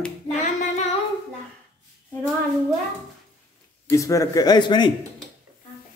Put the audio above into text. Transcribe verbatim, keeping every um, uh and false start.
ना ना ना ला। इस पे रख के, इस पे नहीं।